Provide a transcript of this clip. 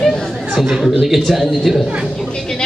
Seems like a really good time to do it.